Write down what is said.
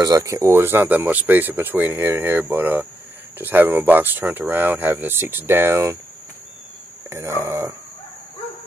As I can. Well, there's not that much space in between here and here, but just having my box turned around, having the seats down, and.